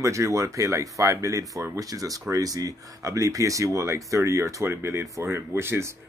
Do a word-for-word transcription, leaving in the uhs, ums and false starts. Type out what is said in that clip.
Madrid want to pay like five million for him, which is just crazy. I believe P S G want like thirty or twenty million for him, which is